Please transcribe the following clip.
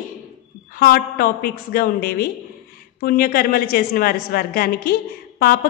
Hot టాపిక్స్గా ఉండేవి. పుణ్యకర్మలు చేసిన వారు స్వర్గానికి, పాప.